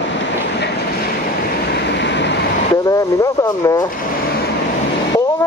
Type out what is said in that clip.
でね、皆さんね、大